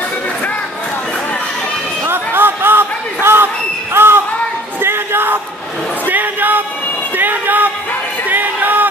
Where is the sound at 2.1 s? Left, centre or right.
Right.